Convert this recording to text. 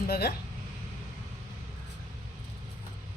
बघा.